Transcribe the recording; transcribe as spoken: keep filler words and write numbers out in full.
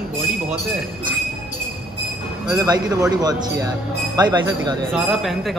Body बहुत है। वैसे भाई की तो बॉडी बहुत अच्छी है यार। भाई भाई साहब दिखा दो यार। सारा पहनते।